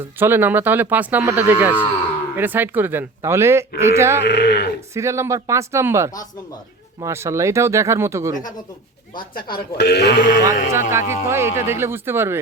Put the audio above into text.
চলেন আমরা তাহলে 5 নাম্বারটা দেখে আসি, এটা সাইড করে দেন। তাহলে এটা serial number 5 number. 5 নম্বর। মাশাআল্লাহ, এটাও দেখার মতো গরু। দেখার মতো বাচ্চা কারে কয়? বাচ্চা কাকে কয় এটা দেখলে বুঝতে পারবে।